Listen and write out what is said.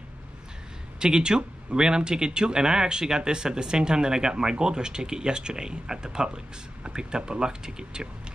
Ticket 2, random ticket 2, and I actually got this at the same time that I got my Gold Rush ticket yesterday at the Publix. I picked up a luck ticket too.